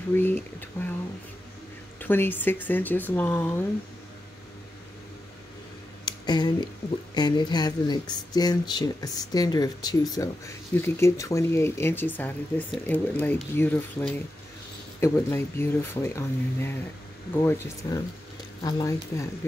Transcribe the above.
3, 12, 26 inches long. And it has an extension, a extender of 2, so you could get 28 inches out of this, and it would lay beautifully. It would lay beautifully on your neck. Gorgeous, huh? I like that.